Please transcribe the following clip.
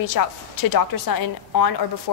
Reach out to Dr. Sutton on or before.